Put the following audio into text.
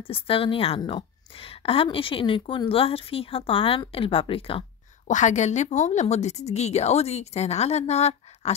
تستغني عنه. أهم إشي إنه يكون ظاهر فيها طعم البابريكا. وحقلبهم لمدة دقيقة أو دقيقتين على النار.